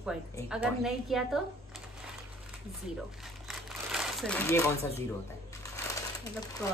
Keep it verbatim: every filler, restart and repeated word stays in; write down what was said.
Point. अगर नहीं किया तो जीरो। ये कौन सा जीरो होता है? मतलब।